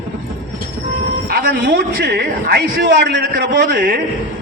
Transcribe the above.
அதன் மூச்சு ஐசியூ வார்டில் இருக்கிற போது.